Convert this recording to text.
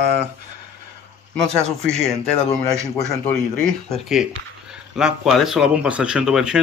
non sia sufficiente da 2500 litri, perché l'acqua adesso la pompa sta al 100%.